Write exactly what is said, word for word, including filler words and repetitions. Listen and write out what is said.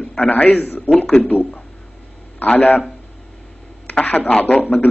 أنا عايز ألقي الضوء على أحد أعضاء مجلس.